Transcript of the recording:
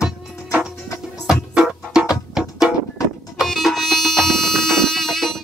(no speech)